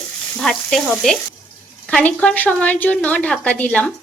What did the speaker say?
ভাজতে হবে। খানিকক্ষণ সময়ের জন্য ঢাকা দিলাম।